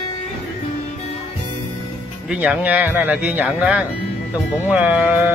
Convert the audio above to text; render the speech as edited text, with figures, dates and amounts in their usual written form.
Ghi nhận nha, này là ghi nhận đó. Nói chung cũng.